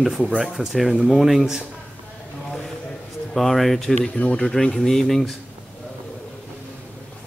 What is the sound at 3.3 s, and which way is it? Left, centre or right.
Speech, centre.